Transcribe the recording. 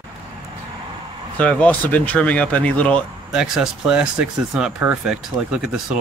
So I've also been trimming up any little excess plastics that's not perfect. Like, look at this little